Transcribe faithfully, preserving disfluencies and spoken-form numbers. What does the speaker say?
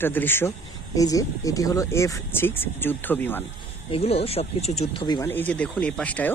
একটা দৃশ্য। এই যে এটি হলো এফ সিক্স যুদ্ধ বিমান। এগুলো সবকিছু যুদ্ধ বিমান। এই যে দেখুন, এই পাশটায়ও।